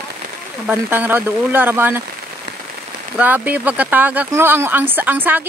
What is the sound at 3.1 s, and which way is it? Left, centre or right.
A woman's voice, right.